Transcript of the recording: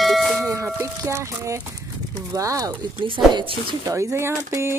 देखते हैं यहाँ पे क्या है। वाह, इतनी सारे अच्छे अच्छे टॉयज है यहाँ पे।